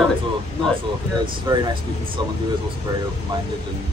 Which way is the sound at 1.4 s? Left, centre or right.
Centre.